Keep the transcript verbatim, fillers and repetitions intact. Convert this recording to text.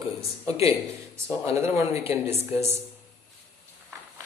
Okay, so another one we can discuss.